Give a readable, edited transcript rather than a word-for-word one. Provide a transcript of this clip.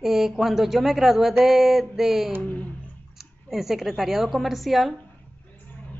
Cuando yo me gradué en secretariado comercial,